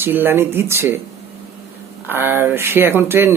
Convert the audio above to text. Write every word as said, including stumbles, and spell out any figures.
চিল্লানি দিচ্ছে, আর সে এখন ট্রেন।